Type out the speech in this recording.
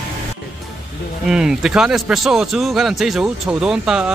Tikhan espresso chu kan an chei zo chho dawn ta.